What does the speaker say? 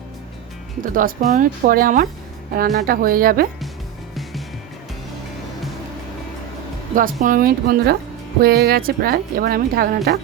তো 10-15 মিনিট পরে আমার রান্নাটা হয়ে যাবে। 10-15 মিনিট বন্ধুরা হয়ে গেছে প্রায়। এবার আমি ঢাকনাটা